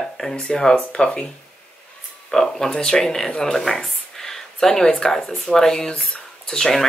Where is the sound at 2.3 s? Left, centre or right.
Centre.